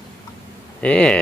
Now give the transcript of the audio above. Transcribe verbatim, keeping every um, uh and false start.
Yeah.